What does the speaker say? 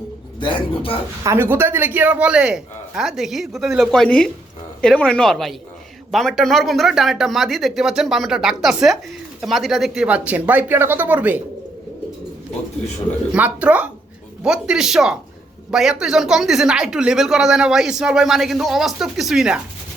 দেন কোথা। আমি গোতায় দিলে কি আর বলে? হ্যাঁ দেখি, গোতায় দিলে কয়নি। এটা মনে হয় নর ভাই, বামেরটা নর বন্ধুরা, ডানেরটা মাদি দেখতে পাচ্ছেন। বামেরটা ডাকতাছে, মাদিটা দেখতে পাচ্ছেন। ভাই পেয়ারটা কত পড়বে? 3200 টাকা। মাত্র 3200। ভাই এতজন কম দিয়েছেন, আর একটু লেভেল করা যায় না ভাই? ইসমাইল ভাই মানে কিন্তু অবাস্তব কিছুই না।